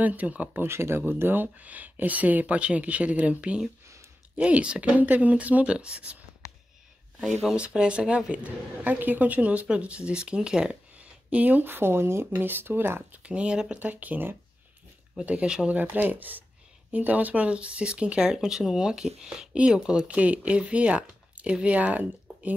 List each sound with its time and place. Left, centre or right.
0.0 s a woman's voice: right
7.2 s a woman's voice: centre; by 13.2 s right
13.2 s a woman's voice: centre
15.7 s a woman's voice: right